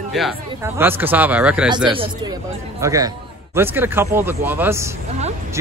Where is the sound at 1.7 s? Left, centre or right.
Centre.